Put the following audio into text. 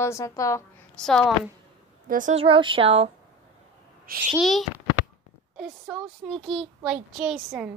Isn't though. So, this is Roshell. She is so sneaky like Jason.